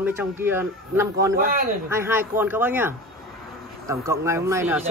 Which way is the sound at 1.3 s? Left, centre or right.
Right.